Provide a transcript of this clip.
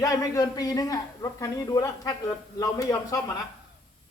ได้ไม่เกินปีนึงอะรถคันนี้ดูแล้ว ถ้าเกิดเราไม่ยอมซ่อมอะนะ